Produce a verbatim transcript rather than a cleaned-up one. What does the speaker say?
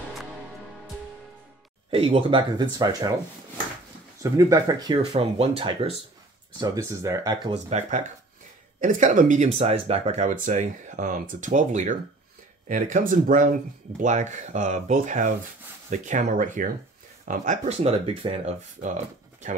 Hey, welcome back to the Fit Survive channel. So I have a new backpack here from OneTigris. So this is their Achilles backpack. And it's kind of a medium-sized backpack, I would say. Um, it's a twelve liter, and it comes in brown, black. Uh, both have the camo right here. Um, I personally not a big fan of uh, camo.